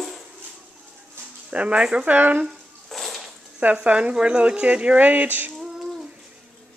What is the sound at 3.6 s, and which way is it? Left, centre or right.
Speech, right.